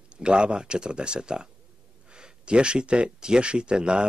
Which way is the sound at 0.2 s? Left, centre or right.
Right.